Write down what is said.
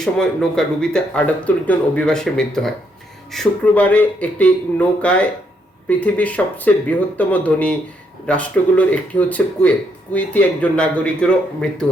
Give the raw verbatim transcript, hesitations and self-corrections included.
সময় নৌকাডুবিতে আটাত্তর জন অভিবাসীর মৃত্যু হয়। শুক্রবারে একটি নৌকায় পৃথিবীর সবচেয়ে বৃহত্তম ধনী রাষ্ট্রগুলোর একটি হচ্ছে কুয়েত, কুয়েতি একজন নাগরিকেরও মৃত্যু।